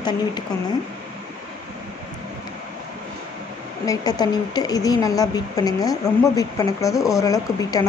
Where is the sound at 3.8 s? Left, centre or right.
Centre.